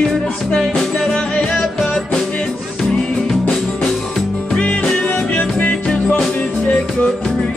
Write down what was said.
Cutest thing that I ever did see. Really love your peaches from this Jaco tree.